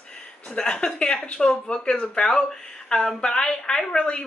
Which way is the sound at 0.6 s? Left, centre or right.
Centre.